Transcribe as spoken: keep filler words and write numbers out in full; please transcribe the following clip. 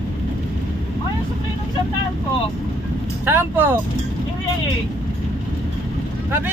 O, yung sukli ng isang daan ko. Saan po? Area A. Kabi.